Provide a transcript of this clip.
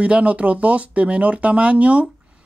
Irán otros dos de menor tamaño.